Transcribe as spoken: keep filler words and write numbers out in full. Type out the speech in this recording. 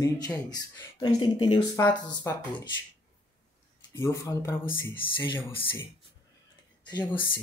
É isso. Então a gente tem que entender os fatos, os fatores. E eu falo pra você, seja você. Seja você.